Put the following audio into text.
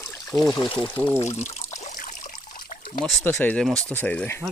हो हो हो हो, मस्त साईज आहे, मस्त साईज आहे.